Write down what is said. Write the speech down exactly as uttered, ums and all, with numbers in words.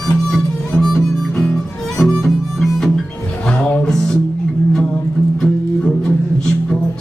Ought to see my baby when she walks.